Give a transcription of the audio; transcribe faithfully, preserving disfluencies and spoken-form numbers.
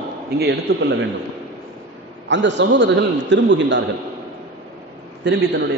இங்கே எடுத்துக்கொள்ள வேண்டும். அந்த சகோதரர்கள் திரும்புகின்றார்கள். திரும்பி தன்னுடைய